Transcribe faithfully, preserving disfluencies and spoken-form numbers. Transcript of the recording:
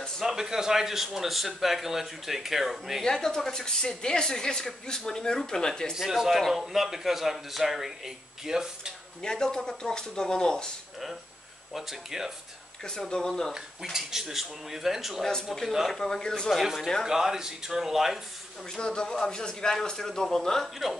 Not because I just want to sit back and let you take care of me. Ne dėl to, kad tik sėdėsiu ir žiūrėsiu, kaip jūs manimi rūpinatės. Ne dėl He says, I to. don't, not because I'm desiring a gift. Ne dėl to, kad trokštu dovanos. Huh? What's a gift? Kas yra dovana? We teach this when we evangelize, do we Mes mokiname, not? kaip evangelizuojama, The gift ne? of God is eternal life. Amžina, dov- amžinas gyvenimas tai yra dovana. You don't